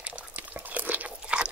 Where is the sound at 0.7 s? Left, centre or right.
Right.